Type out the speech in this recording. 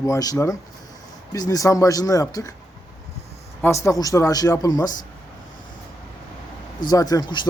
Bu aşıların. Biz Nisan başında yaptık. Hasta kuşlara aşı yapılmaz. Zaten kuşlar